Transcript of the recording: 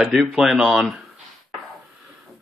I do plan on